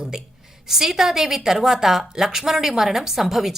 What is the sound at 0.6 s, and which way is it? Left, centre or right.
A woman's voice, centre.